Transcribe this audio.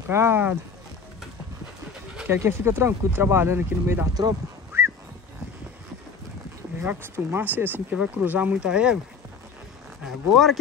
Quero que fica tranquilo trabalhando aqui no meio da tropa. Já acostumar a ser assim, porque vai cruzar muita égua. Agora que